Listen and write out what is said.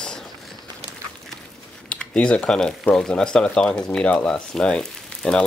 These are kind of frozen. I started thawing his meat out last night, and I